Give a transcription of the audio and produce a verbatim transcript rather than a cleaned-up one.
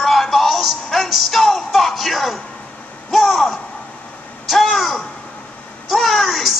Eyeballs and skull fuck you! One, two, three!